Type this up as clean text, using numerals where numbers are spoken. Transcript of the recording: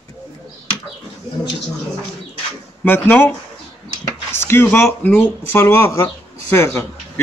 Maintenant, ce qu'il va nous falloir faire.